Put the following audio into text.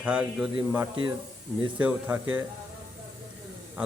থাক, যদি মাটির নিচেও থাকে।